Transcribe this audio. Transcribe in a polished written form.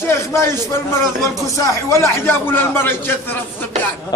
الشيخ ما يشفى المرض والكساح ولا حجاب ولا المرء يكثر الصبيان.